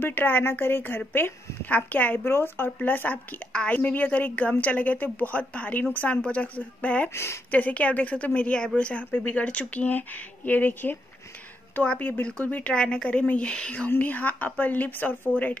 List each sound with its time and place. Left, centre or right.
0.0 s speech: left
2.2 s a woman's voice: left
7.1 s speech: left
7.5 s a woman's voice: left
13.8 s a woman's voice: left